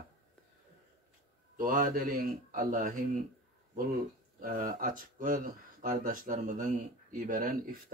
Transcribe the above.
Dua edeliň, Allahym bul açyk göz gardaşlarymyzyň iberen.